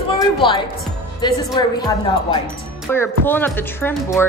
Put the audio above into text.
Where we wiped. This is where we have not wiped. We were pulling up the trim board.